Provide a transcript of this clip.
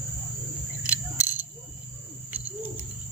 (no speech)